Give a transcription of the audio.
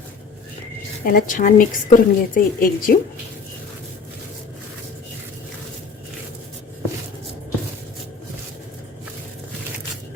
याला छान मिक्स करून घ्यायचं एकजीव.